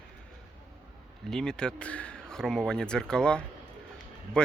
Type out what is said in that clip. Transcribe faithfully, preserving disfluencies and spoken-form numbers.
Limited, хромовані дзеркала.